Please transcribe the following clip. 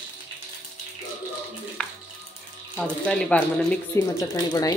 आज पहली बार मैंने मिक्सी में चटनी बनाई।